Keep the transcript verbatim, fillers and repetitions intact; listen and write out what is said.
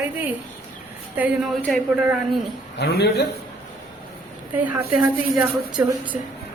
দিই, তাই জন্য ওই ট্রাইপড আর আনিনি। আনুনি ওটা? তাই হাতে হাতেই যা হচ্ছে হচ্ছে।